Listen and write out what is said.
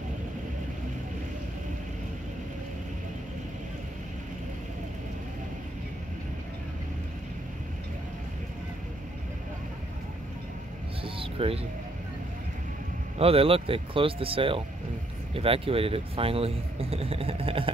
This is crazy. Oh, they closed the sale and evacuated it finally.